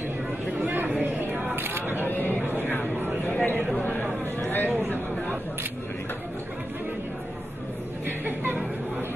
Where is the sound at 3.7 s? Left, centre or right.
Left.